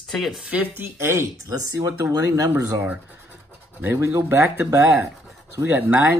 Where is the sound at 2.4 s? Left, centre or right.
Right.